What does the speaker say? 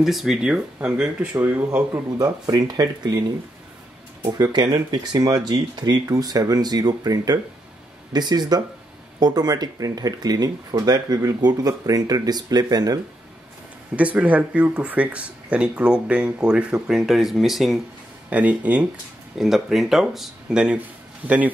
In this video, I'm going to show you how to do the printhead cleaning of your Canon Pixma G3270 printer. This is the automatic printhead cleaning. For that, we will go to the printer display panel. This will help you to fix any clogged ink or if your printer is missing any ink in the printouts, then you